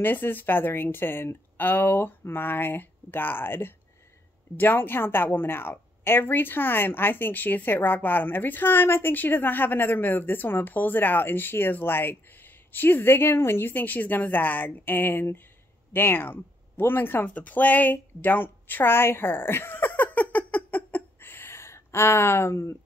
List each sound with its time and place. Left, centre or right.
0.0 s a woman's voice: left
17.3 s a woman's voice: left
17.9 s a sound: left